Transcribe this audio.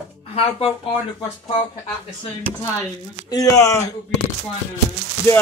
How about all of us pop it at the same time? Yeah. That would be funny. Yeah.